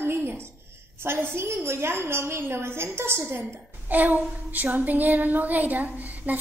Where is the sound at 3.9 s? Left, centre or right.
Right.